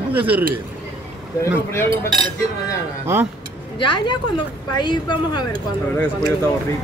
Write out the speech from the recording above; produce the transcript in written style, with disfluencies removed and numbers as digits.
¿Por qué se ríe? Tenemos algo para que mañana. ¿Ah? Ya, cuando ahí vamos a ver cuando. La verdad que ese pollo estaba rico.